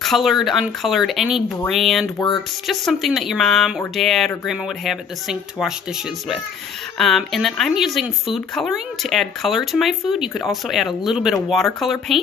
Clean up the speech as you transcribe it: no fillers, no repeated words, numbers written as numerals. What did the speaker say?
Colored, uncolored, any brand works, just something that your mom or dad or grandma would have at the sink to wash dishes with. And then I'm using food coloring to add color to my food. You could also add a little bit of watercolor paint.